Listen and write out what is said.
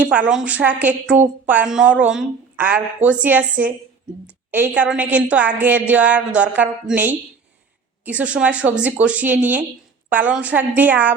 পালং শাক একটু নরম আর কচি আছে, এই কারণে কিন্তু আগে দেওয়ার দরকার নেই। কিছু সময় সবজি কষিয়ে নিয়ে পালং শাক দিয়ে।